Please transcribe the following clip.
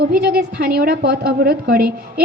অভিযোগে স্থানীয়রা পথ অবরোধ করে।